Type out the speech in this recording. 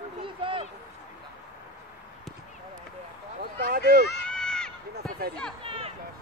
Godt startet. Ind og få fat i den.